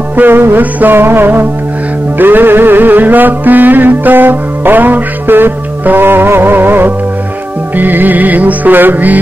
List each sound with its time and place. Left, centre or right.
0.1 s music: right